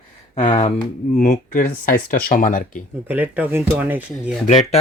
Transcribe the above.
মুখের সাইজটা সমান আর কি। ব্লেডটাও কিন্তু অনেক ইয়ে। ব্লেডটা।